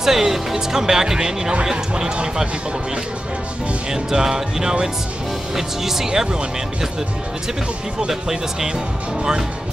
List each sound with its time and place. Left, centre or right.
0.0 s speech: centre
3.9 s speech: centre
8.1 s speech: centre